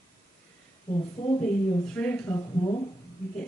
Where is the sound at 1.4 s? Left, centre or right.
Centre.